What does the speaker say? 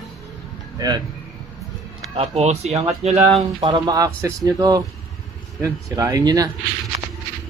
Ayan. Tapos, iangat nyo lang para ma-access nyo to. Ayan, sirain nyo na.